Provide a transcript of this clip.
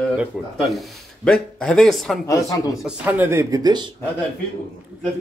D'accord. إيطاليا. باهي، هذايا الصحن. هذا صحن تونسي. الصحن هذايا بقداش؟ هذا 2300.